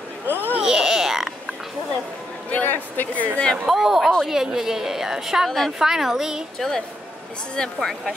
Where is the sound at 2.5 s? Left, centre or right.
Left.